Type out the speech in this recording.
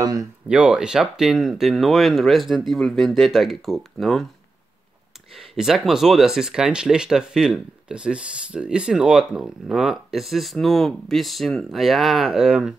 Jo, ich habe den neuen Resident Evil Vendetta geguckt, ne? Ich sag mal so, das ist kein schlechter Film. Das ist in Ordnung, ne? Es ist nur ein bisschen, naja,